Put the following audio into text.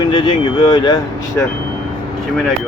Dediğim gibi öyle işte kimine göre.